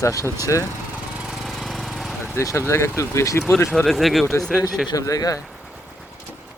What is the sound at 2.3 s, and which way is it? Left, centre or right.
Speech, left.